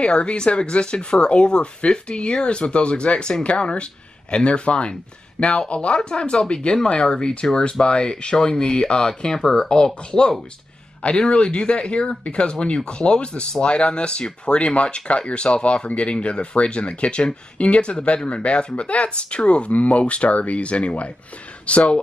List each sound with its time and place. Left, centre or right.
0.0 s speech: left